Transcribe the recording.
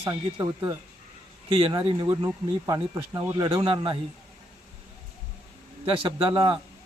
सांगितलं होतं की येणारी निवडणूक मी पाणी प्रश्नावर लढवणार नाही. त्या शब्दाला.